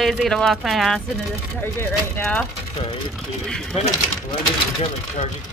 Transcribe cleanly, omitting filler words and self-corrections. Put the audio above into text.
Lazy to walk my ass into this Target right now. Sorry, you kind of blended, you got like Target.